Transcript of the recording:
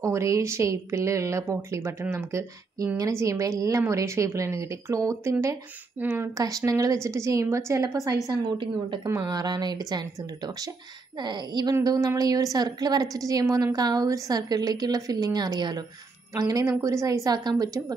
ഒരേ ഷേപ്പിലുള്ള പോട്ട്ലി ബട്ടൺ നമുക്ക് ഇങ്ങനെ ചെയ്യുമ്പോൾ എല്ലാം ഒരേ ഷേപ്പിൽ തന്നെ കിട്ടി. ക്ലോത്തിന്റെ കഷ്ണങ്ങൾ വെച്ചിട്ട് ചെയ്യുമ്പോൾ ചിലപ്പോൾ സൈസ് അങ്ങോട്ടും ഇങ്ങോട്ടൊക്കെ മാറാനായിട്ട് ചാൻസ് ഉണ്ട് കേട്ടോ. പക്ഷേ ഈവൻ ദോ നമ്മൾ ഈ ഒരു സർക്കിൾ വരച്ചിട്ട് ചെയ്യുമ്പോൾ നമുക്ക് ആ ഒരു സർക്കിളിലേക്കുള്ള ഫില്ലിങ് അറിയാമല്ലോ, അങ്ങനെ നമുക്കൊരു സൈസ് ആക്കാൻ പറ്റും.